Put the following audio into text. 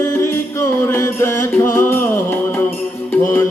দেরি করে দেখা হলো।